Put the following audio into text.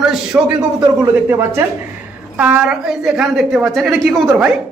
শৌখিন কবুতরগুলো দেখতে পাচ্ছেন। আর এই যে এখানে দেখতে পাচ্ছেন, এটা কি কবুতর ভাই?